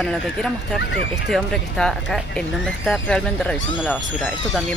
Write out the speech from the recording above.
Bueno, lo que quiero mostrar es que este hombre que está acá, el hombre está realmente revisando la basura. Esto también.